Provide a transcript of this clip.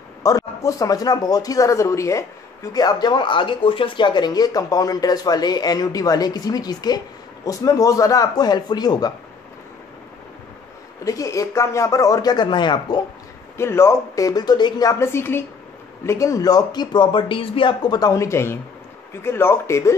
और आपको समझना बहुत ही ज़्यादा ज़रूरी है, क्योंकि अब जब हम आगे क्वेश्चंस क्या करेंगे कंपाउंड इंटरेस्ट वाले, एन्युटी वाले, किसी भी चीज़ के, उसमें बहुत ज़्यादा आपको हेल्पफुल ही होगा। तो देखिए एक काम यहाँ पर और क्या करना है आपको कि लॉग टेबल तो देखने आपने सीख ली, लेकिन लॉग की प्रॉपर्टीज़ भी आपको पता होनी चाहिए, क्योंकि लॉग टेबल।